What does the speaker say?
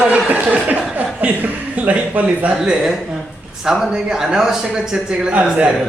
ಲೈಫಲ್ಲಿ ಸರ್. ಅಲ್ಲಿ ಸಾಮಾನ್ಯವಾಗಿ ಅನಾವಶ್ಯಕ ಚರ್ಚೆಗಳೇ ಜಾಸ್ತಿ.